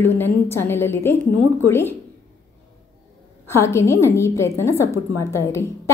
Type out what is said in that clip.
ನನ್ನ ಚಾನೆಲಲ್ಲಿದೆ, ನೋಡ್ಕೊಳ್ಳಿ. ಹಾಗೆಯೇ ನನ್ನ ಈ ಪ್ರಯತ್ನನ ಸಪೋರ್ಟ್ ಮಾಡ್ತಾಯಿರಿ.